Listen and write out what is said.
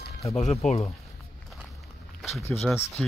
Chyba że polo. Krzyki, wrzaski.